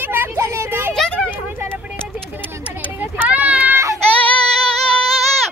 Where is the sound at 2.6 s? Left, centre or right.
Right.